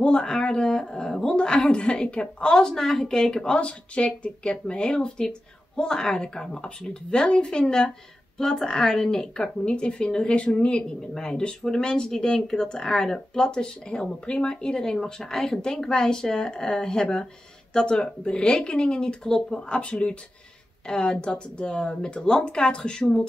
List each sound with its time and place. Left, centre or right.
0.0 s a woman's voice: centre